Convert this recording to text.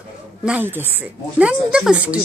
ないです。何でも好き。